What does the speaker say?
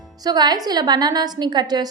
So guys, ఇలా బనానాస్ని cut.